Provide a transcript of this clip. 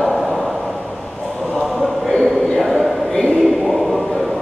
Học rất kỹ, giảng rất kỹ của.